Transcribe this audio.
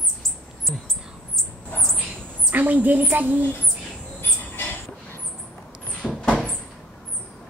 A mãe dele tá ali.